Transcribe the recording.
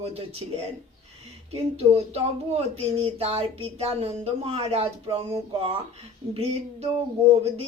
ছিলেন। কিন্তু তবুও তিনি তার পিতা নন্দ মহারাজ প্রমুখ বৃদ্ধ গোপদের।